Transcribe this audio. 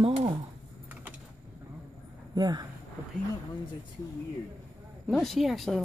Small. Yeah. The peanut ones are too weird. No, she actually.